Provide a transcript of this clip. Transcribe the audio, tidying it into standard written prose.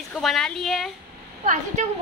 इसको बना लिए है।